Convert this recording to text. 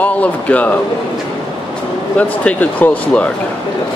Ball of gum. Let's take a close look.